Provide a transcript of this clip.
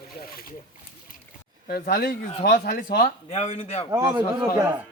শালি ছ, শালি ছ। দেও ইনু দেও।